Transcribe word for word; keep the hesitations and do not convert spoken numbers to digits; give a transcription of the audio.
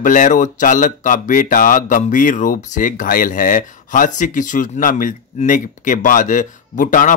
Bolero चालक का बेटा गंभीर रूप से घायल है। हादसे की सूचना मिलने के बाद बुटाना।